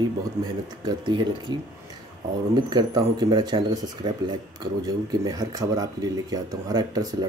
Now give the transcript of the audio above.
बहुत मेहनत करती है लड़की। और उम्मीद करता हूँ कि मेरा चैनल को सब्सक्राइब लाइक करो जरूर, कि मैं हर खबर आपके लिए लेके आता हूँ, हर एक्टर से।